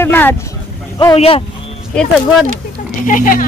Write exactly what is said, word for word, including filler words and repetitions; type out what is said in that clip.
Much. Oh yeah. It's a good.